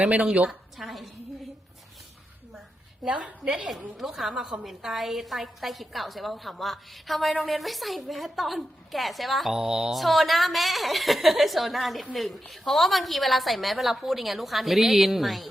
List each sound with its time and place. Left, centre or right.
0.0 s a woman's voice: centre
0.8 s a sound: centre
3.0 s a woman's voice: centre
3.9 s a woman's voice: centre